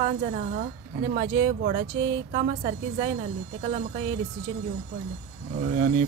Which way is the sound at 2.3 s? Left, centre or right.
Centre.